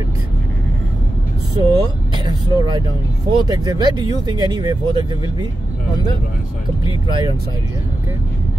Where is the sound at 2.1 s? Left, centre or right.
Centre.